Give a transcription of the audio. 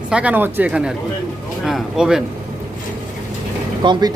শেখানো হচ্ছে এখানে আর কি। হ্যাঁ, ওভেন কম্পিউটার।